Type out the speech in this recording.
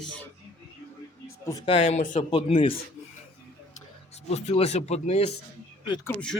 Спускаємося под низ. Спустилися под низ, відкручуємо.